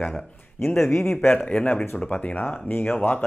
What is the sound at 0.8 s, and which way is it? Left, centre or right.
Speech, left.